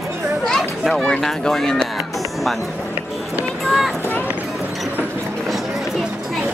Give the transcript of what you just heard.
No, we're not going in that. Come on.